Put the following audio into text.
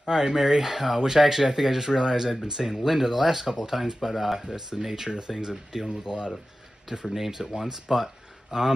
All right, Mary, which actually I think I just realized I'd been saying Linda the last couple of times, but that's the nature of things of dealing with a lot of different names at once. But